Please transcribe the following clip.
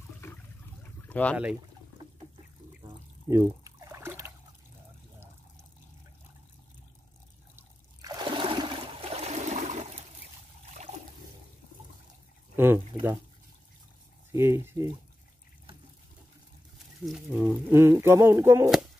Alay. Yo. Udah. Sige, sige. Kuha mo, kuha mo.